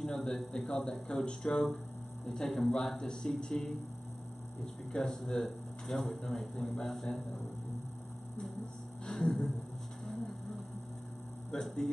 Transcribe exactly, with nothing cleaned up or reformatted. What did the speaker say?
You know that they called that code stroke. They take them right to C T. It's because of the, y'all wouldn't know anything about that though, would you? Yes. But the